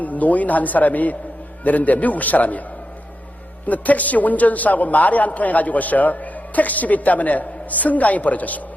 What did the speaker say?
노인 한 사람이 내렸는데 미국 사람이에요. 근데 택시 운전사하고 말이 안 통해가지고서 택시비 때문에 승강이 벌어졌어요.